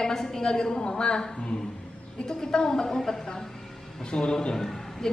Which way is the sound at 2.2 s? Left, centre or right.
Left.